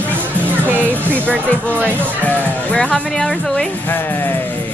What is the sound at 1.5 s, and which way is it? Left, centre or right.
Speech, centre.